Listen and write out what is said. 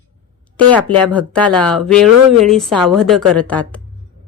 ते आपल्या भक्ताला वेळोवेळी सावध करतात.